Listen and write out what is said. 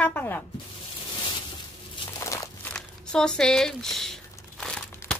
Tapang lang. Sausage.